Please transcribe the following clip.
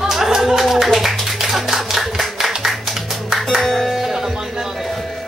だからバンドなんだ。